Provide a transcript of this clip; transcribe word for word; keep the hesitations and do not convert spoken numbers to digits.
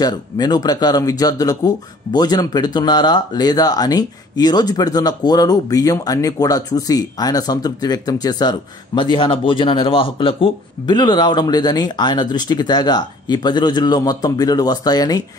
Menu ప్రకారం విద్యార్థులకు భోజనం పెడుతున్నారా లేదా అని ఈ రోజు పెడుతున్న కూరలు, బియ్యం అన్ని కూడా చూసి ఆయన సంతృప్తి వ్యక్తం చేశారు. మధ్యాహ్న భోజన నిర్వాహకులకు బిల్లులు రావడం లేదని ఆయన దృష్టికి తేగా ఈ పది రోజుల్లో మొత్తం బిల్లులు వస్తాయని.